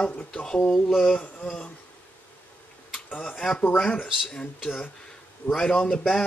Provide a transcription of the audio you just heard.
With the whole apparatus, and right on the back.